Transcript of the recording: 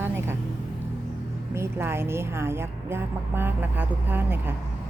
านเลยค่ะ มีดลายนี้หายากยากมากๆนะคะ ทุกท่านเลยค่ะ